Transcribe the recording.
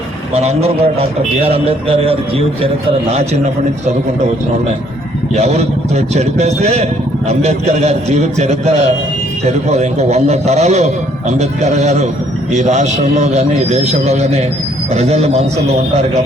మనందరం కూడా doctor BR Ambedkar గారి జీవిత చరిత్ర నా చిన్నప్పటి నుంచి చదువుకుంటూ వచ్చిన వాళ్ళమే. ఎవరు చెడిపేస్తే అంబేద్కర్ గారి జీవిత చరిత్ర చెడిపోదు. ఇంకో 100 తరాలు అంబేద్కర్ గారు ఈ రాష్ట్రంలో కానీ ఈ దేశంలో కానీ ప్రజల మనసుల్లో ఉంటారు. కాబట్టి.